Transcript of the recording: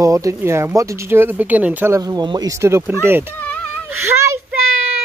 Didn't you? And what did you do at the beginning? Tell everyone what you stood up and did. Hi,